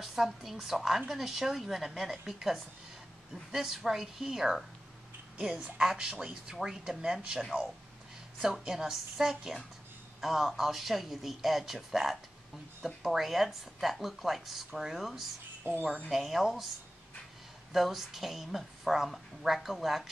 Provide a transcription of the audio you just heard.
Something, so I'm going to show you in a minute because this right here is actually three-dimensional. So in a second, I'll show you the edge of that. The brads that look like screws or nails, those came from Recollection.